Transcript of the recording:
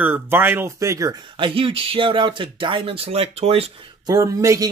Vinyl figure. A huge shout out to Diamond Select Toys for making